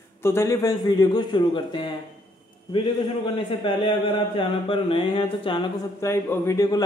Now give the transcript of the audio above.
तो चलिए friends, video को शुरू करते हैं। वीडियो को शुरू करने से पहले अगर आप चैनल पर नए हैं तो चैनल को सब्सक्राइब और वीडियो को।